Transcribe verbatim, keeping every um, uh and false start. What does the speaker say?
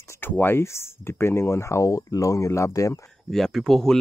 twice, depending on how long you love them. There are people who